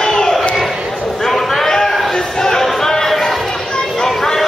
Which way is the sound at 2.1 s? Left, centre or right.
Centre.